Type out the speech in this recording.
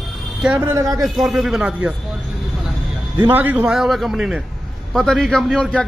कैमरे लगा के स्कॉर्पियो भी बना दिया, दिमाग ही घुमाया हुआ है कंपनी ने, पता नहीं कंपनी और क्या।